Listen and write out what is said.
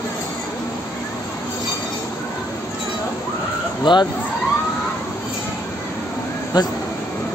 Lan.